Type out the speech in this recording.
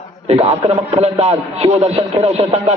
एक आक्रमक फलंदाज शिवदर्शन खेरवशे संघात.